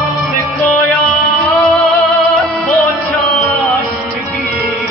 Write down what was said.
حکایت با چشم.